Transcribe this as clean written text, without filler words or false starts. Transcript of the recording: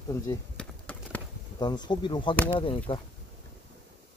든지 일단 소비를 확인해야 되니까.